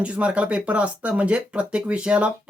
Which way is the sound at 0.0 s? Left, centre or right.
Right.